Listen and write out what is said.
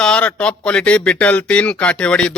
Top quality beetle 3 Kathiawadi.